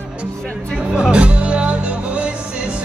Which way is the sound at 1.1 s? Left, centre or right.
Right.